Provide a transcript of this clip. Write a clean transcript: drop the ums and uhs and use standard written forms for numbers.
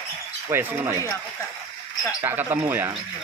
Wes ngono ya. Iya, aku gak Gak ketemu ya.